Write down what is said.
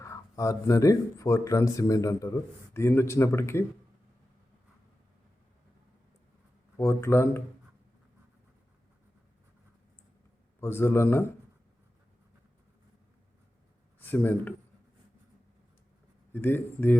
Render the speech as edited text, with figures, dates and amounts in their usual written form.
Ordinary Portland cement అంటారు. దీన్ని వచ్చినప్పటికీ పోర్ట్లాండ్ పొజోలానా సిమెంట్. ఇది దీని.